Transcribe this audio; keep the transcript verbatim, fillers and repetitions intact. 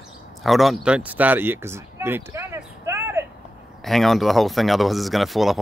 Hold on, don't start it yet, because we need to start it. Hang on to the whole thing, otherwise it's going to fall up.